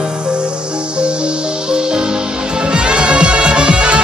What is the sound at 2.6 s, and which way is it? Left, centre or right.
Music, right.